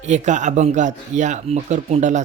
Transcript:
एका अभंगात या मकरकुंडाला.